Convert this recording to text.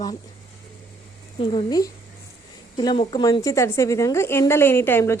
ఇంకోండి, ఇలా మొక్క మంచి తడిసే విధంగా ఎండ లేని టైంలో.